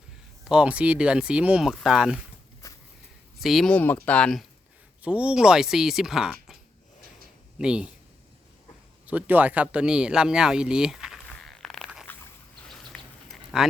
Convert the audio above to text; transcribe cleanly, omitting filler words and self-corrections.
ท้อง4 เดือนสีมุมมักตาล สีมุมมักตาล สูง145นี่ สุดยอดครับตัวนี้ลำยาวอีหลี